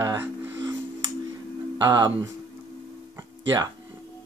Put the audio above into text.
Yeah.